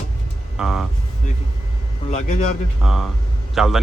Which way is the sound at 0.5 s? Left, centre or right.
Centre.